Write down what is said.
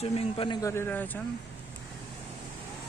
Swimming पनि गरिरहेछन्।